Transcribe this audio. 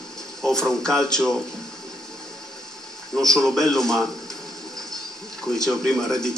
Offra un calcio non solo bello ma, come dicevo prima, redditizio.